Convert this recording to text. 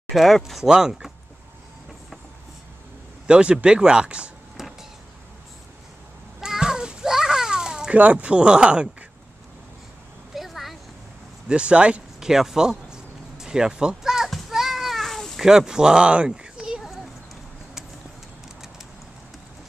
Kerplunk. Those are big rocks. Kerplunk. This side, careful, careful. Kerplunk.